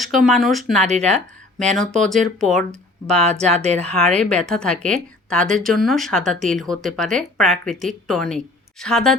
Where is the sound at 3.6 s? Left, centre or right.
Right.